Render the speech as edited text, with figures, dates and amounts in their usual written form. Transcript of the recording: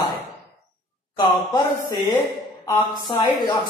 Copper से oxide.